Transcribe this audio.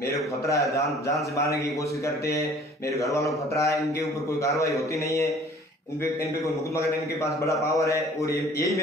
मेरे को खतरा है, जान से मारने की कोशिश करते हैं, मेरे घर वालों को खतरा है, इनके ऊपर कोई कार्रवाई होती नहीं है, इन पे कोई मुकदमा करने इनके पास बड़ा पावर है और यही।